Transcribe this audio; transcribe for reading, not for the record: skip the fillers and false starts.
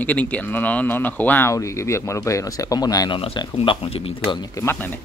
Những cái linh kiện nó là khấu hao thì cái việc mà nó về nó sẽ có một ngày nó sẽ không đọc là chuyện bình thường nhé. Cái mắt này này.